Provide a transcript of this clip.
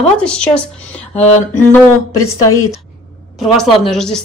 Сейчас, но предстоит православное Рождество.